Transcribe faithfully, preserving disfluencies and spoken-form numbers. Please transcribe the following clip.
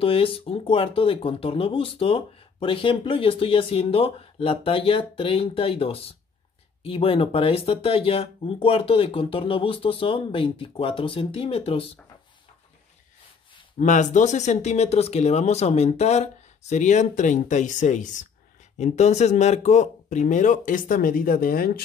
Es un cuarto de contorno busto. Por ejemplo, yo estoy haciendo la talla treinta y dos. Y bueno, para esta talla, un cuarto de contorno busto son veinticuatro centímetros. Más doce centímetros que le vamos a aumentar serían treinta y seis. Entonces marco primero esta medida de ancho.